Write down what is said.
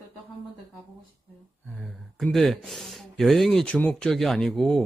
또 한 번 더 가보고 싶어요. 근데 거기도 가보고. 여행이 주목적이 아니고.